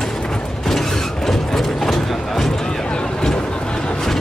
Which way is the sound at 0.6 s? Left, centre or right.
Centre.